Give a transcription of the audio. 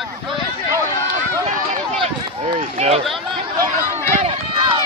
There you go.